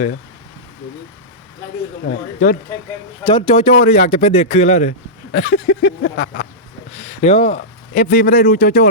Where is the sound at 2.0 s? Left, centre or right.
Left.